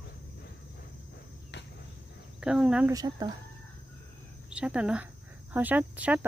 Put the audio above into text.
Khawb hoob nab rau sab tod, sab tom no, ho sab